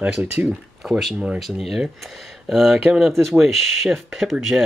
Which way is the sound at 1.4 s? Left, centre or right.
Centre.